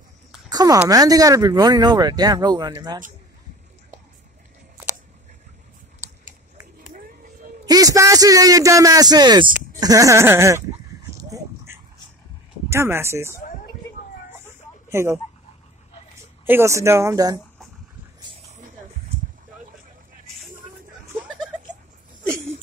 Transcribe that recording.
Come on, man. They gotta be running over a damn road runner, man. He's faster than you dumbasses! Dumbasses. Here you go. Here you go, Sindo. I'm done.